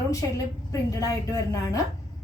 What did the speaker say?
ഷെയ്ഡിൽ പ്രിന്റഡ് ആയിട്ട് വരുന്നതാണ്.